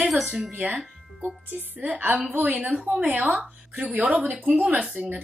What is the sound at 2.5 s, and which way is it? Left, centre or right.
A woman's voice, right.